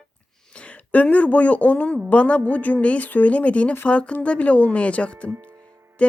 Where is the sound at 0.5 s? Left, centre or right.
Left.